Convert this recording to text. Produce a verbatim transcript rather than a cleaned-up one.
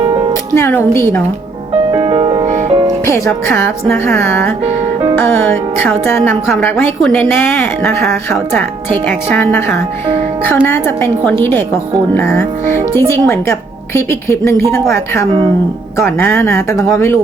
แนวโน้มดีเนาะ Page of Cups นะคะเอ่อเขาจะนำความรักมาให้คุณแน่ๆนะคะ เขาจะ take action นะคะ เขาน่าจะเป็นคนที่เด็กกว่าคุณนะ จริงๆ เหมือนกับคลิปอีกคลิปหนึ่งที่แตงกวาทำก่อนหน้านะ แต่แตงกวาไม่รู้